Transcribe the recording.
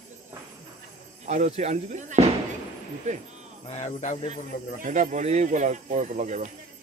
ଆର ଅଛି, ଆଣିଛୁ କି ଗୋଟେ? ନାଇଁ, ଆଉ ଗୋଟେ ପରେ ଲଗେଇବା। ସେଇଟା ବଳି ଗଲା ପରେ ଲଗେଇବା।